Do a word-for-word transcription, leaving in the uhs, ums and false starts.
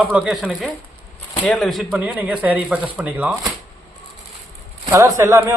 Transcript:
லொக்கேஷனுக்கு நேரில் விசிட் பண்ணியும் நீங்கள் சேரீ பர்ச்சேஸ் பண்ணிக்கலாம். கலர்ஸ் எல்லாமே.